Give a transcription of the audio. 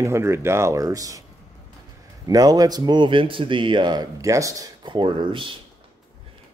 $900. Now let's move into the guest quarters.